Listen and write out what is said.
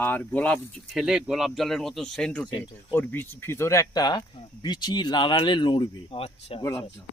আর গোলাপ খেলে গোলাপ জলের মতো সেন্ট ওঠে, ওর ভিতরে একটা বিচি লাড়ালে নড়বে। আচ্ছা, গোলাপ জল।